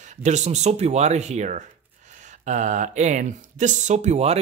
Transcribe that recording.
There's some soapy water here. And this soapy water